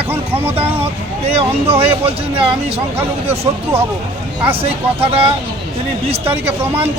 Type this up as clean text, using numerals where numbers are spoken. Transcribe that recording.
এখন ক্ষমতা পেয়ে অন্ধ হয়ে বলছেন যে আমি সংখ্যালঘুদের শত্রু হব, আর সেই কথাটা তিনি 20 তারিখে প্রমাণ।